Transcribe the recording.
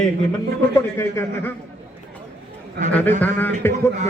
นี่มันบ่ได้ไกลกันนะครับ ในฐานะเป็นคน